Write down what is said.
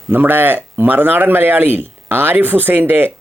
നമ്മുടെ മറുനാടൻ മലയാളിയിൽ ആരിഫ് ഹുസൈന്റെ